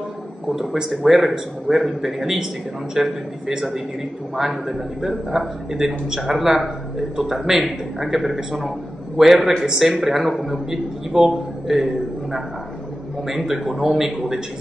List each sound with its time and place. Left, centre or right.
0.5 s a man's voice: centre
5.3 s a man's voice: centre